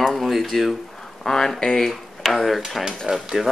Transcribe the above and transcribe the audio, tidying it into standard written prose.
Normally do on a other kind of device.